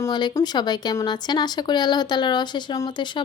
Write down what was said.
আলাইকুম, সবাই কেমন আছেন? আশা করি আল্লাহ তাআলার অশেষ রহমতে সবাই।